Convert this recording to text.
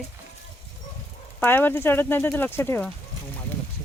पायावरती चढत नाही तर ते लक्ष ठेवा. हो, माझं लक्ष.